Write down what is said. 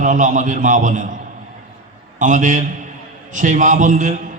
হলো আমাদের মা বোনেরা। আমাদের সেই মা বোনদের।